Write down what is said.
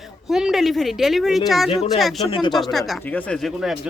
Home delivery, delivery charge হচ্ছে 150 টাকা। ঠিক আছে, যে কোনো একজন।